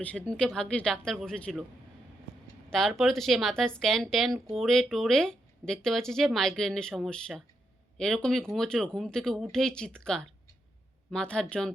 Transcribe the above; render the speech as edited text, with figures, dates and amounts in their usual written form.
সেদিনকে ভাগ্যিস ডাক্তার বসেছিল। তারপরে তো সে মাথায় স্ক্যান ট্যান করে টোরে দেখতে পাচ্ছি যে মাইগ্রেনের সমস্যা। এরকমই ঘুমোচ্ছিল, ঘুম থেকে উঠেই চিৎকার, মাথার যন্ত্রণা।